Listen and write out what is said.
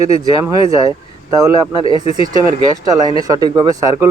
যদি জ্যাম হয়ে যায় তাহলে আপনার এসি সিস্টেমের গ্যাসটা লাইনে সঠিকভাবে সার্কুল।